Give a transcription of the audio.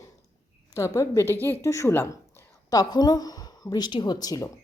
তারপর বেডে গিয়ে একটু শুলাম, তখনও বৃষ্টি হচ্ছিল।